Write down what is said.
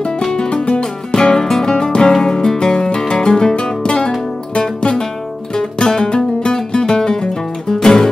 (no speech)